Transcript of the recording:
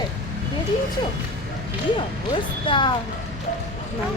দিয়ে দিয়েছো? কি অবস্থা!